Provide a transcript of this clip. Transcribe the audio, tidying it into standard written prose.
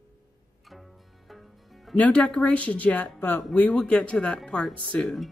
No decorations yet, but we will get to that part soon.